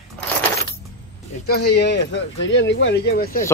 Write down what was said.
Entonces serían iguales, lleva este.